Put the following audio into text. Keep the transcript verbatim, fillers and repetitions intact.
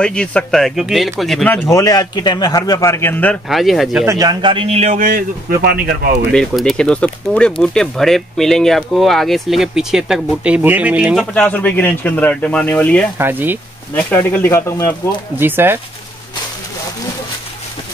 वही जीत सकता है, क्योंकि इतना झोल है आज के टाइम में हर व्यापार के अंदर। हाँ जी हाँ जी, जब तक जानकारी नहीं लोगे व्यापार नहीं कर पाओगे। बिल्कुल। देखिए दोस्तों पूरे बूटे भरे मिलेंगे आपको, आगे से लेके पीछे तक बूटे ही बूटे मिलेंगे। तीन सौ पचास रुपए की रेंज के अंदर आइटम आने वाली है। हाँ जी। नेक्स्ट आर्टिकल दिखाता हूँ मैं आपको। जी सर।